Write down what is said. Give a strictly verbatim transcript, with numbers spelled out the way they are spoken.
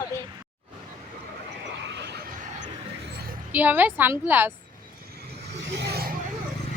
কি হবে? সানগ্লাস।